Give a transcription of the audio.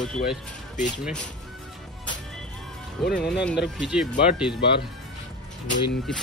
हो चुका है इस पेच में और इन्होंने अंदर खींची, बट इस बार वो इनकी।